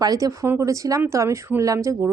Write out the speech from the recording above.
বাড়িতে ফোন করেছিলাম, তো আমি শুনলাম যে গরু।